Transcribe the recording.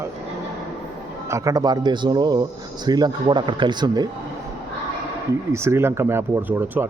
అఖండ భారతదేశంలో శ్రీలంక కూడా అక్కడ కలిసి ఉంది. ఈ శ్రీలంక మ్యాప్ కూడా చూడొచ్చు.